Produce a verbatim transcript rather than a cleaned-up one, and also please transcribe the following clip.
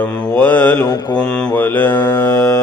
أموالكم ولا.